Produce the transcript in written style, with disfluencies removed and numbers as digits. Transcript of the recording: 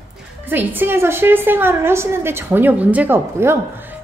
그래서 2층에서 실생활을 하시는데 전혀 문제가 없고요.